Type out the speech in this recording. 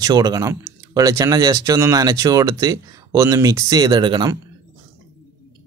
കൊടുക്കണം. വെളിച്ചെണ്ണ ജസ്റ്റ് ഒന്ന് നനച്ചു കൊടുത്ത് ഒന്ന് മിക്സ് ചെയ്തെടുക്കണം.